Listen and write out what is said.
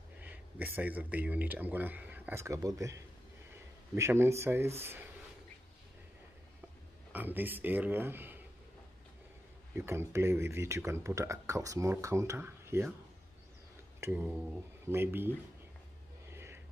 The size of the unit. I'm gonna ask about the measurement size and this area. You can play with it. You can put a small counter here to maybe.